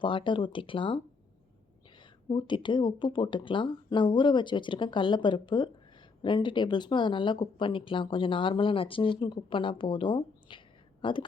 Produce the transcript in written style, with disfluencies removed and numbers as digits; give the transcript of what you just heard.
Water ஊற்றிக்கலாம். ஊற்றிட்டு உப்பு போட்டுக்கலாம். நான் ஊற வச்சு வச்சுருக்கேன் கடலப்பருப்பு 2 டேபிள் ஸ்பூன். அதை நல்லா குக் பண்ணிக்கலாம். கொஞ்சம் நார்மலாக நச்சு நச்சுன்னு குக் பண்ணால் போதும். அதுக்கு.